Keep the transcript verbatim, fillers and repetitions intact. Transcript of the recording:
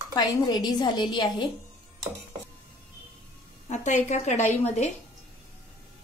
Fine ready झालेली आहे. आता एका कढाईमध्ये.